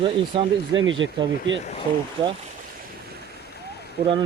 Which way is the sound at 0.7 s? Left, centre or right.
Right.